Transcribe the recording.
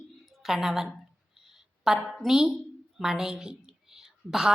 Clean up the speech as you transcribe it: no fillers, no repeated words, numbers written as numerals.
கணவன், பத்னி மனைவி.